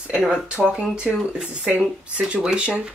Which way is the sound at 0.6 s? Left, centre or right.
Right.